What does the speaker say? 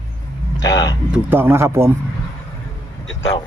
ถูกต้องนะครับผม ถูกต้อง